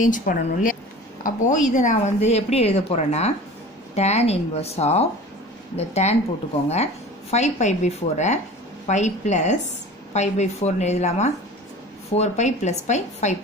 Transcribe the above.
Change பண்ணணும் இல்லையா? அப்போது இதை நான் வந்து எப்படி எழுத போகிறேன்னா, tan inverse of இந்த tan போட்டுக்கோங்க, 5 pi by 4 pi plus pi by 4னு எழுதலாமா? 4 pi plus pi 5.